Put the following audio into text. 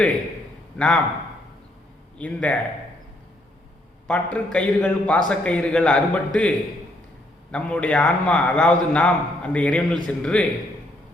நாம் இந்த பற்று கயிறுகள் பாசக்கயிறுகள் அறுபட்டு நம்முடைய ஆன்மா, அதாவது நாம் அந்த இறைவனில் சென்று.